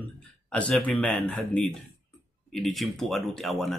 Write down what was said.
As Every Man Had Need. Idi tiempo adu ti awanan.